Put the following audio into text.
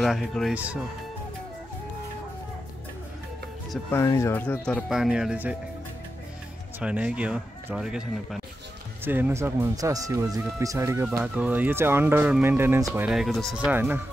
राखेको रहेछ। चाहिँ पानी झर्छ तर पानी अहिले चाहिँ छैन कि के हो, झरेकै छैन पानी। चाहिँ हेर्न सक्नुहुन्छ शिवजीको पछाडिको भाग हो। यो चाहिँ अन्डर मेन्टेनेन्स भइरहेको जस्तो छ होइन।